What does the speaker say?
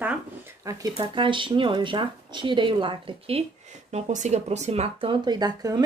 Tá? Aqui pra caixinha, ó, eu já tirei o lacre aqui, não consigo aproximar tanto aí da câmera.